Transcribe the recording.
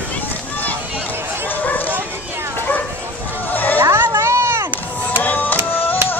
Yeah, Lance!